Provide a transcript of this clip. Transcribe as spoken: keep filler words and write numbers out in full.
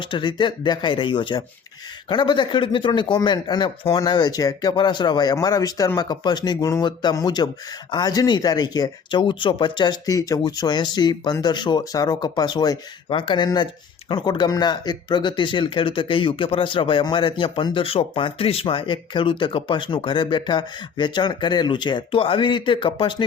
રીતે દેખાઈ રહ્યો છે. ઘણા બધા ખેડૂત મિત્રોની કોમેન્ટ અને ફોન આવે છે કે પરાશરાભાઈ, અમારા વિસ્તારમાં કપાસની ગુણવત્તા મુજબ આજની તારીખે ચૌદસો પચાસથી ચૌદસો એંસી, પંદરસો સારો કપાસ હોય. વાંકાનેરના જ કણકોટ ગામના એક પ્રગતિશીલ ખેડૂતે કહ્યું કે પરાશરાભાઈ, અમારે ત્યાં પંદરસો પાંત્રીસમાં એક ખેડૂતે કપાસનું ઘરે બેઠા વેચાણ કરેલું છે. તો આવી રીતે કપાસની